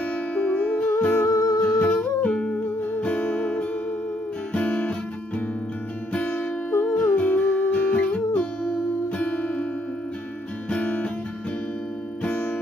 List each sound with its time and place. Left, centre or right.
0.3 s music: left
1.3 s music: left
1.6 s humming: left
2.2 s music: centre
4.5 s guitar: centre
6.2 s music: left
7.2 s music: left
10.7 s guitar: centre
12.2 s music: left